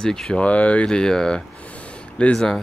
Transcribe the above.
Écureuils, les